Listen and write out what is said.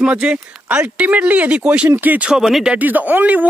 चाहिँ अल्टिमेटली यदि क्वेसन के छ भने that is the only.